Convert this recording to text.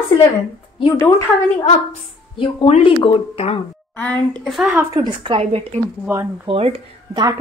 11th, you don't have any ups, you only go down. And if I have to describe it in one word, that